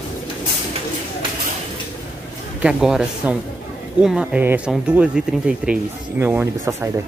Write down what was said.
Que agora são 2h33 e meu ônibus só sai